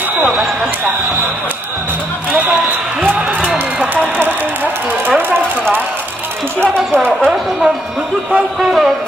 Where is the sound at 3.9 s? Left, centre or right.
Right.